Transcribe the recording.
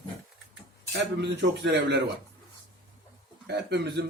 Hepimizin çok güzel evleri var. Hepimizin.